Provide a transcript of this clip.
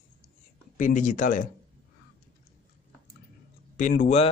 Pin digital ya. Pin 2.